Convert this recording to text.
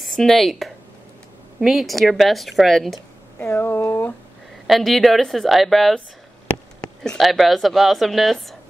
Snape. Meet your best friend. Ew. And do you notice his eyebrows? His eyebrows of awesomeness.